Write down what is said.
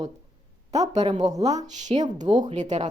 Та перемогла ще в двох літературних.